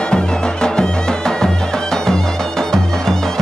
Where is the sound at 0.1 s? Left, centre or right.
Centre.